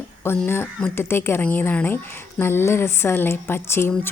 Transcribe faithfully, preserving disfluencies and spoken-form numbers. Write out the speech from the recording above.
ഒന്ന് മുറ്റത്തേക്ക് ഇറങ്ങിയതാണ്. നല്ല രസമല്ലേ പച്ചയും.